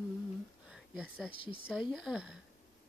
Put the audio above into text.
優しさや。